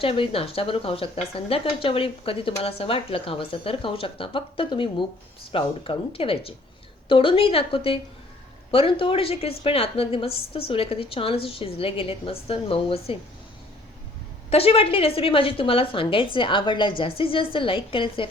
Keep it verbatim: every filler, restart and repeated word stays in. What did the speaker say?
वेळी नाश्ताबरोबर खाऊ शकता. संध्याकाळच्या वेळी कधी तुम्हाला असं वाटलं खावंसं तर खाऊ शकता. फक्त तुम्ही मूग स्प्राऊट काढून ठेवायचे. तोडूनही दाखवते. वरून थोडेसे क्रिस्पी आणि आतमध्ये मस्त सूर्यकांती छान असे शिजले गेलेत, मस्त मऊ असे. कशी वाटली रेसिपी माझी तुम्हाला सांगायचे. आवडला जास्तीत जास्त लाईक करायचे.